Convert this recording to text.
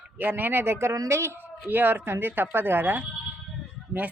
ఇక నేనే దగ్గరుండి ఇయ్యబడుతుంది, తప్పదు కదా.